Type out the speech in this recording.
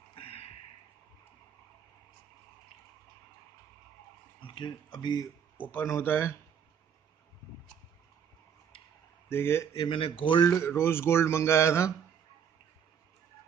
Okay, अभी open होता है। देखिए, ये मैंने gold, rose gold मंगाया था।